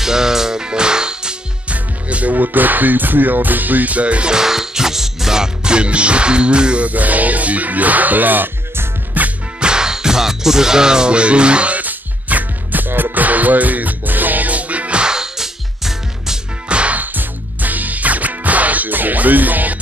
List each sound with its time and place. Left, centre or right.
0.0 s music: centre
1.7 s music: right
2.3 s speech: right
4.3 s music: centre
6.9 s speech: right
9.2 s music: right
9.6 s music: centre
11.8 s music: right; by 16.3 s centre
16.6 s music: right
17.0 s music: right